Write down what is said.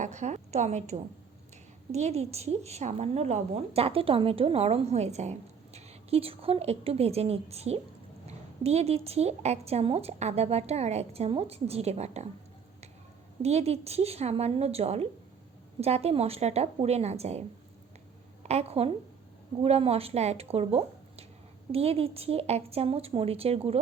রাখা টমেটো। দিয়ে দিচ্ছি সামান্য লবণ, যাতে টমেটো নরম হয়ে যায়। কিছুক্ষণ একটু ভেজে নিচ্ছি। দিয়ে দিচ্ছি 1 চামচ আদা বাটা আর 1 চামচ জিরে বাটা। দিয়ে দিচ্ছি সামান্য জল, যাতে মশলাটা পুড়ে না যায়। এখন গুঁড়া মশলা অ্যাড করব। দিয়ে দিচ্ছি 1 চামচ মরিচের গুঁড়ো।